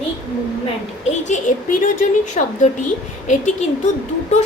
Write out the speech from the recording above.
Movement. এই যে এপিরোজেনিক শব্দটি, এটি কিন্তু দুটো